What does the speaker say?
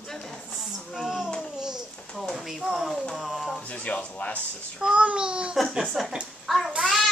That's sweet. Hold me, Pawpaw. This is y'all's last sister. Hold me. Just a second. Our last.